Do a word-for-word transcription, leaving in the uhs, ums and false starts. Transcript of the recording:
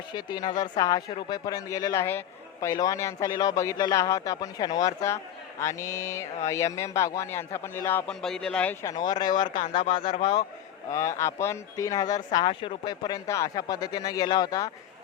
पाचशे तीन हजार सहाशे रुपयेपर्यंत गेलेला आहे. पैलवान यांचा लिलाव बघितलेला आहात आपण शनिवारचा आणि एम एम बागवान यांचा पण लिलाव आपण बघितलेला आहे. शनिवार रविवार कांदा बाजारभाव अ, आपण तीन हजार सहाशे रुपयेपर्यंत अशा पद्धतीनं गेला होता.